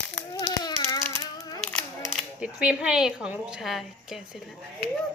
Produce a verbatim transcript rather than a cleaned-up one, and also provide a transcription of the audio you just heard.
ติดฟิล์มให้ของลูกชายแกะเสร็จแล้ว